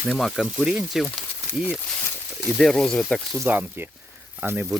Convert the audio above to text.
Нема конкурентів і йде розвиток суданки, а не.